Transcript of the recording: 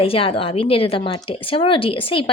ရသွားပြီ2.1ဆရာမတို့ဒီအစိတ်